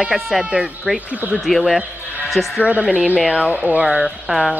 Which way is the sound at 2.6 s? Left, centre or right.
Right.